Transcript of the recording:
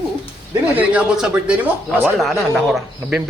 Dili na ikabot sa birthday nimo? Ah, wala na, lahora. November.